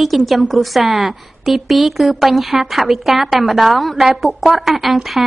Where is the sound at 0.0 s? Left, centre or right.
Centre.